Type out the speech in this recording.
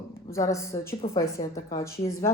Зараз чи професія така, чи зв'язана.